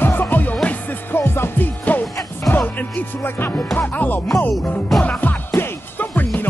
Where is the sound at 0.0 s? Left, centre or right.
Left.